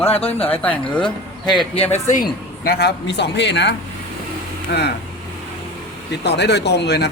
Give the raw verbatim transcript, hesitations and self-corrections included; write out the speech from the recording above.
ได้ต้นกำเนิดไอแต่งหรือเพจ พี เอ็ม Racing นะครับ มี สอง เพจนะ อ่า ติดต่อได้โดยตรงเลยนะ